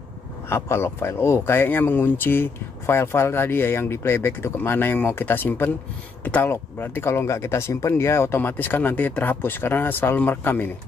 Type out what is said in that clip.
Apa lock file? Oh, kayaknya mengunci file-file tadi ya yang di playback itu, kemana yang mau kita simpen, kita lock. Berarti kalau nggak kita simpen dia otomatis kan nanti terhapus karena selalu merekam ini.